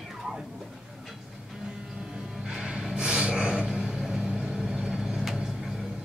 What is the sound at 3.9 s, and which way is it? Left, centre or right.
Vehicle, centre.